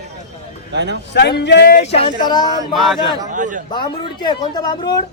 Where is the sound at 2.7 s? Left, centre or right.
Centre.